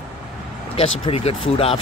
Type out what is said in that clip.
Got some pretty good food options.